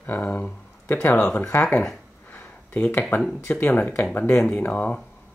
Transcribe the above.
Tiếp theo là ở phần khác này này, thì cái cảnh ban trước tiên là cái cảnh ban đêm thì nó.